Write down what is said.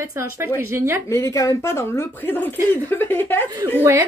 C'est un cheval qui est génial. Mais il est quand même pas dans le pré dans lequel il devait être. Ouais,